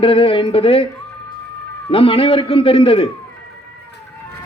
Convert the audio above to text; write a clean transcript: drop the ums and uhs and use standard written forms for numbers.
என்பது நம் அனைவருக்கும் தெரிந்தது.